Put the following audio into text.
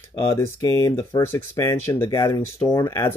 This game, the first expansion, The Gathering Storm, adds